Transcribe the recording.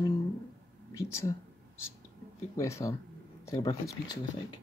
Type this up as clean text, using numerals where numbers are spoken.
Pizza with it's like a breakfast pizza with like.